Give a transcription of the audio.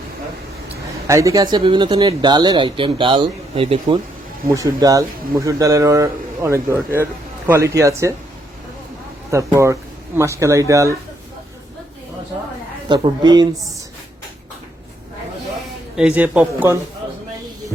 আর এদিকে আছে বিভিন্ন ধরনের ডালের আইটেম। ডাল, এই দেখুন মুসুর ডাল, মুসুর ডালের অনেক ধরনের কোয়ালিটি আছে। তারপর মাসকালাই ডাল, তারপর বিনস, এই যে পপকর্ন।